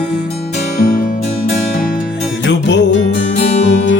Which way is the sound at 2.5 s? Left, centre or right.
Left.